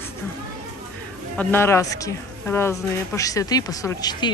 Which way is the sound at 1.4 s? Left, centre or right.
Centre.